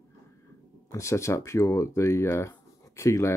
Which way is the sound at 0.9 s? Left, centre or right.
Left.